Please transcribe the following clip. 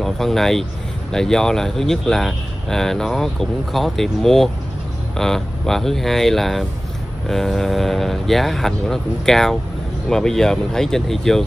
Loại phân này là do là thứ nhất là nó cũng khó tìm mua, và thứ hai là giá thành của nó cũng cao. Nhưng mà bây giờ mình thấy trên thị trường.